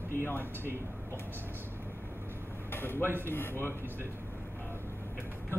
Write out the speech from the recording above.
DIT offices. So the way things work is that